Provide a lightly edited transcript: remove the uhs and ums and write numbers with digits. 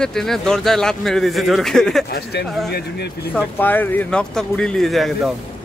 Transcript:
ট্রেনের দরজায় লাত মেরে দিয়েছে জোর করে, সব পায়ের নখ তক উড়িয়ে নিয়েছে একদম।